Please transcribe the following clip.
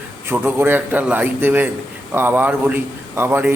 ছোট করে একটা লাইক দেবেন। আবার বলি, আমার এই।